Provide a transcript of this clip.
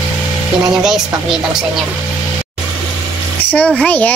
Tingnan nyo guys, papakita ko sa inyo. So, hi guys.